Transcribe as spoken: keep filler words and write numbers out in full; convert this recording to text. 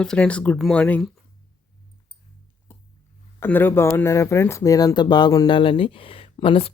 Friends, good morning. అందరూ బాగున్నారా friends? మీరంతా బాగుండాలని మనస్.